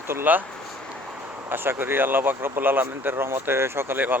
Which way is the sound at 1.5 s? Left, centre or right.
Right.